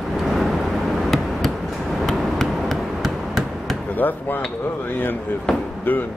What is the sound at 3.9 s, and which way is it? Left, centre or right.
Speech, left.